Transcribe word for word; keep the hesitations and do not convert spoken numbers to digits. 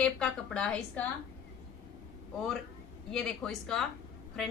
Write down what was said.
Tape का कपड़ा है इसका। और ये देखो इसका।